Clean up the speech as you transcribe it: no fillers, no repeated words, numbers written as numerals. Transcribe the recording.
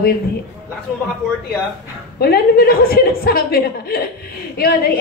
With Lakas mo maka 40 ah. Wala naman ako sinasabi ah. Yun,